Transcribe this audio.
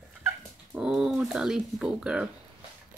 Oh, Dolly, bow girl.